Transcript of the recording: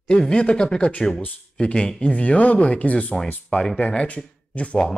Evita que aplicativos fiquem enviando requisições para a internet de forma